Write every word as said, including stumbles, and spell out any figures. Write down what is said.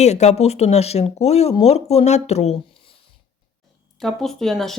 І капусту нашинкую, моркву натру. Капусту я нашинкую.